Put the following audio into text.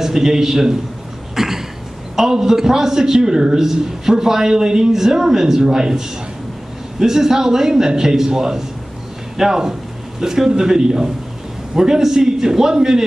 Investigation of the prosecutors for violating Zimmerman's rights. This is how lame that case was. Now, let's go to the video. We're going to see 1 minute.